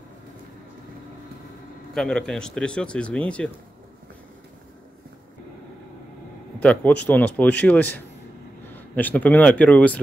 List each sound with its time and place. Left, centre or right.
2.0 s speech: centre
6.6 s a man's voice: centre